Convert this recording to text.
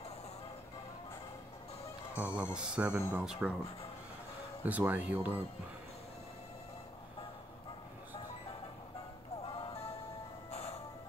Oh, level 7 Bellsprout. This is why I healed up.